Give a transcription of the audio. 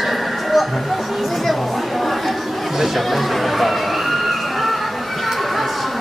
我，这是我。在想东西。